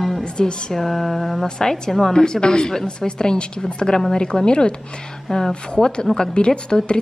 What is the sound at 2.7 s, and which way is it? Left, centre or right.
Mantra, centre.